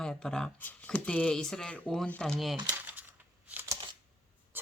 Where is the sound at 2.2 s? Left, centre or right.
Centre.